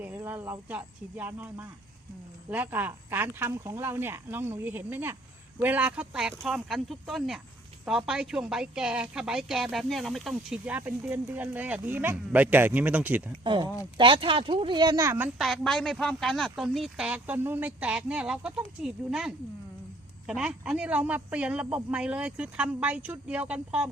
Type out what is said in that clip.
แล้วเราจะฉีดยาน้อยมาก แล้วก็การทำของเราเนี่ยน้องหนุ่ยเห็นไหมเนี่ย เวลาเขาแตกพร้อมกันทุกต้นเนี่ย ต่อไปช่วงใบแก่ถ้าใบแก่แบบเนี้ยเราไม่ต้องฉีดยาเป็นเดือนเดือนเลยอ่ะดีไหม ใบแก่งี้ไม่ต้องฉีดฮะ เออแต่ถ้าทุเรียนน่ะ มันแตกใบไม่พร้อมกันน่ะต้นนี้แตกต้นนู้นไม่แตกเนี่ยเราก็ต้องฉีดอยู่นั่นใช่ไหมอันนี้เรามาเปลี่ยนระบบใหม่เลย คือทำใบชุดเดียวกันพร้อม